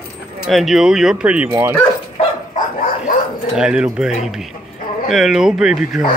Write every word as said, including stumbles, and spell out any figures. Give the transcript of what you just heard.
And you, you're a pretty one. Hi, little baby. Hello, baby girl.